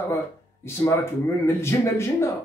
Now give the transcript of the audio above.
يسمى راك من الجنة للجنة.